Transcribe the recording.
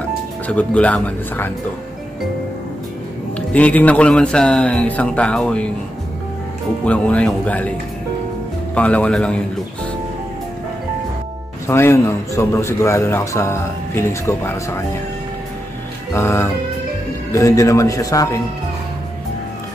Sagot gulaman sa kanto. Tinitingnan ko naman sa isang tao yung unang-una yung ugali. Pangalawa na lang yung looks. So ngayon, no, sobrang sigurado na ako sa feelings ko para sa kanya. Ganun din naman siya sa akin.